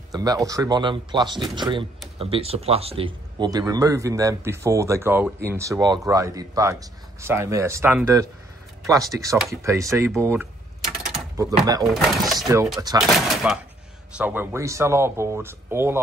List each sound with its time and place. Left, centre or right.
0.1 s a man's voice: centre
11.8 s speech: centre
12.9 s a man's voice: centre
13.3 s a sound: centre
14.1 s a man's voice: centre